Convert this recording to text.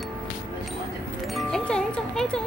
Ái chà, ái chà, ái chà.